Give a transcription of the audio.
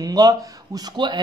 दूंगा, उसको।